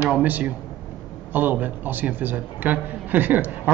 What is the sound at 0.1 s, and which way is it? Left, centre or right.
Speech, centre.